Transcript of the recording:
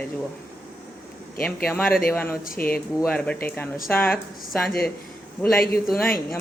જુઓ, કેમ કે અમારે દેવાનો છે ગુવાર બટેકાનું શાક. સાંજે ભૂલાઈ ગયું હતું નહીં.